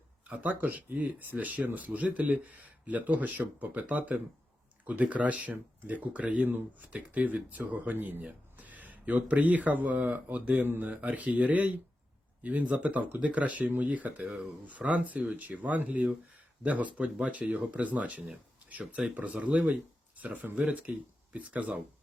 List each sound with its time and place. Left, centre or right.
0.3 s speech: right
8.2 s speech: right